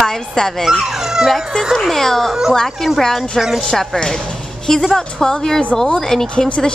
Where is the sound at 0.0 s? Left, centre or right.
Centre.